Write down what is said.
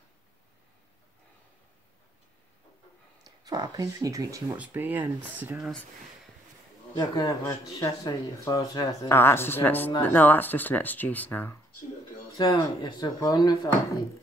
That's what happens when you drink too much beer and cigars. You're gonna have a chest your photo. Oh, that's just an excuse now. So, it's a bonus.